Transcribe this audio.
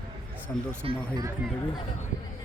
சந்தோஷமாக இருக்கின்றது.